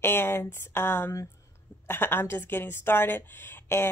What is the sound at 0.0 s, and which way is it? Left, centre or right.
A woman's voice, left.